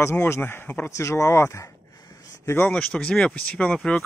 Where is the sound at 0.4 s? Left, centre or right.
Left.